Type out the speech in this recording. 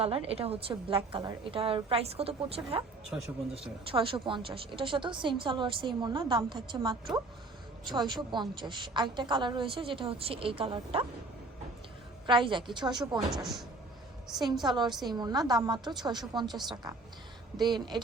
Colour, এটা হচ্ছে black colour. এটার প্রাইস কত পড়ছে ভাইয়া? 650 টাকা। 650। এটার সাথেও সেম সালোয়ার, সেম ওড়না, দাম থাকছে মাত্র 650। আরেকটা কালার রয়েছে যেটা হচ্ছে এই কালারটা, প্রাইস একই 650, সেম সালোয়ার সেম ওড়না, দাম মাত্র 650 টাকা। দেন।